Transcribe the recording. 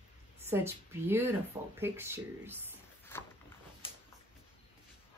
Such beautiful pictures.